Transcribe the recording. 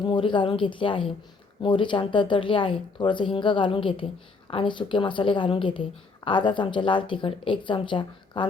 मोहरी घालून घेतली आहे. मोहरी छान तडतडली आहे. थोडंसं हिंग घालून घेते आणि सुके मसाले घालून घेते. अर्धा चमचा लाल तिखट, 1 चमचा कांदा.